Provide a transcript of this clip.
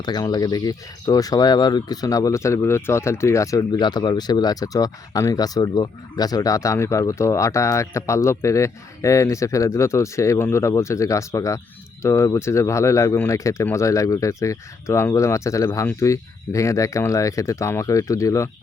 কেমন লাগে দেখি। তো সবাই আবার কিছু না বলে তাহলে বললো চ তাহলে তুই গাছে উঠবি, গাছা পারবি। সে বলে আচ্ছা চ আমি গাছে উঠবো, গাছে উঠে আতা আমি পারবো। তো আটা একটা পারলো, পেরে নিচে ফেলে দিলো। তো সে এই বন্ধুটা বলছে যে গাছ পাকা। তো বলছে যে ভালোই লাগবে মনে হয় খেতে, মজাই লাগবে খেতে। তো আমি বললাম আচ্ছা তাহলে ভাঙ তুই, ভেঙে দেখ কেমন লাগে খেতে। তো আমাকেও একটু দিলো।